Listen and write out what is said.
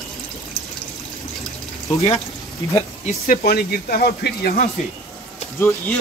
हो गया। इधर इससे पानी गिरता है और फिर यहाँ से जो ये।